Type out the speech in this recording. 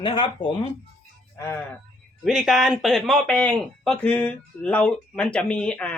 นะครับผม วิธีการเปิดหม้อแปลงก็คือเรามันจะมี